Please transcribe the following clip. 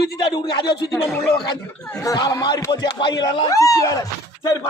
சுத்தி தாட்டி விடுங்க, அதே சுத்தி வந்து உள்ள உட்காந்து காலம் மாறி போச்சு. என் பையன் எல்லாம் சுத்தி வேற. சரி.